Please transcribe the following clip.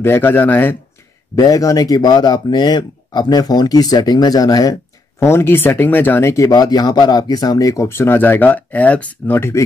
Back आ जाना है। Back आने के बाद आपने अपने फ़ोन की सेटिंग में जाना है। फ़ोन की सेटिंग में जाने के बाद यहाँ पर आपके सामने एक ऑप्शन आ जाएगा ऐप्स।